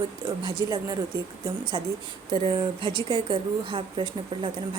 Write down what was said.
भाजी लागणार होती एकदम साधी. तर भाजी काय करू हा प्रश्न पडला होता आणि.